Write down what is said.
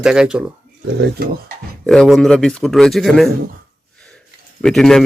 দেখাই চলো। দেখাই চলো। এরা বন্ধুরা বিস্কুট রয়েছে এখানে, ব্রিটানিয়া।